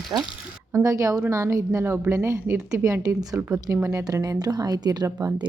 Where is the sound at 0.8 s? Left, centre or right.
Right.